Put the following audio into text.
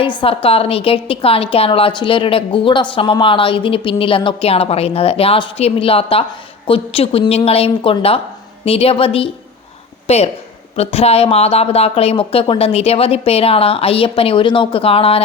സർക്കാരിനെ ഇകഴ്ത്തിക്കാണിക്കാനുള്ള ചിലരുടെ ഗൂഢശ്രമമാണ് ഇതിന് പിന്നിലെന്നൊക്കെയാണ് പറയുന്നത്. രാഷ്ട്രീയമില്ലാത്ത കൊച്ചു കുഞ്ഞുങ്ങളെയും കൊണ്ട് നിരവധി പേർ, വൃദ്ധരായ മാതാപിതാക്കളെയും ഒക്കെ കൊണ്ട് നിരവധി പേരാണ് അയ്യപ്പനെ ഒരു നോക്ക് കാണാനായി.